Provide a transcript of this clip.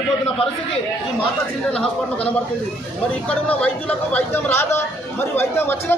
పోతున్న పరిస్థితి ఈ మాతా చిల్డ్రన్ హాస్పిటల్ కనబడుతుంది. మరి ఇక్కడ ఉన్న వైద్యులకు వైద్యం రాదా? మరి వైద్యం వచ్చినా